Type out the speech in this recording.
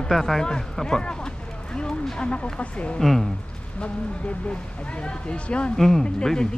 Ta, kain ta. Apo. Yung anak ko kasi, mag-dedication. Baby.